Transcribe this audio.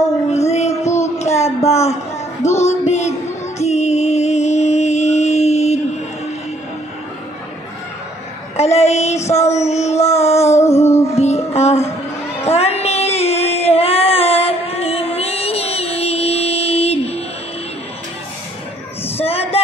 يكذبك بعد بالدين. أليس الله بأحكم الحاكمين.